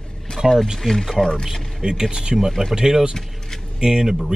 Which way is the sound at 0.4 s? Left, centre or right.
Right.